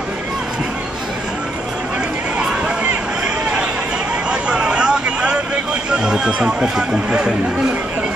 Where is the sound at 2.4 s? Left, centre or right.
Centre.